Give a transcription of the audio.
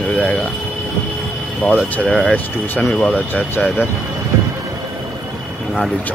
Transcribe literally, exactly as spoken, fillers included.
हो जाएगा। बहुत अच्छा जगह है, इंस्टीट्यूशन भी बहुत अच्छा अच्छा है इधर। नाली चौक।